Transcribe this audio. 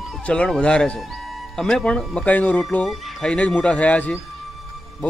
ચલણ વધારે છે. અમે પણ મકાઈનો રોટલો ખાઈને જ મોટા થયા છીએ. બહુ.